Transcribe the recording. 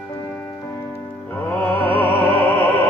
(no speech)